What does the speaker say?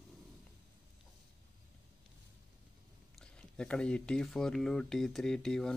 ఇక్కడ ఈ T4లు, T3, T1.